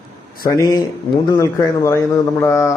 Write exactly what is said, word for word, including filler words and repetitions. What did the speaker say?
ശനി മൂന്നിൽ നിൽക്കുക എന്ന് പറയുന്നത് നമ്മുടെ.